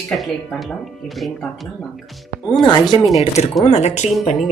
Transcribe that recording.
Cutlet பண்ணலாம், எப்படின்னு பார்க்கலாம் வாங்க. 3 ஐல மீன் எடுத்திருக்கோம். நல்லா க்ளீன் பண்ணி.